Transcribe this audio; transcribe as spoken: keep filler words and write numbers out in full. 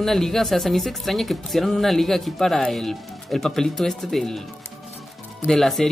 Una liga, o sea, se me hizo extraño que pusieran una liga aquí para el, el papelito este del, de la serie.